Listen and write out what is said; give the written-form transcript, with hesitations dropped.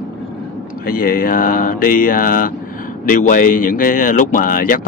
Bởi vì đi quay những cái lúc mà dắt.